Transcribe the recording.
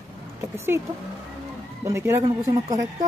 Toquecito. Donde quiera que nos pusimos corrector.